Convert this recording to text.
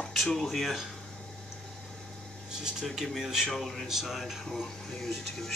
Tool here. This is to give me the shoulder inside, or I use it to give a